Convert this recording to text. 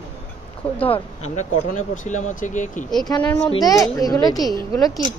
ধর। আমরা কটনে পড়ছিলাম হচ্ছে গিয়ে কি এখানের মধ্যে এগুলো কি?